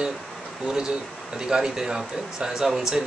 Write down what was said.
पूरे जो अधिकारी थे यहाँ पे साहब साहब, उनसे।